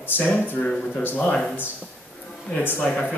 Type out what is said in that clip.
Sand through with those lines, it's like I feel.